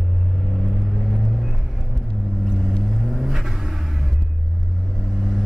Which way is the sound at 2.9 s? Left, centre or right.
Centre.